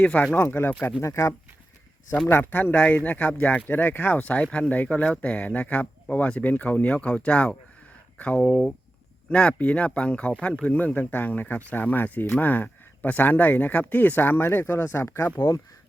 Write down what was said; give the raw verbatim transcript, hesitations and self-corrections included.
ที่ฝากน้องกันแล้วกันนะครับ สำหรับท่านใดนะครับ อยากจะได้ข้าวสายพันธุ์ใดก็แล้วแต่นะครับเพราะว่าสิเป็นข้าวเหนียวข้าวเจ้า ข้าว หน้าปีหน้าปังข้าวพันธุ์พื้นเมืองต่างๆนะครับ สามารถสีมาประสานได้นะครับ ที่สามหมายเลขโทรศัพท์ครับผม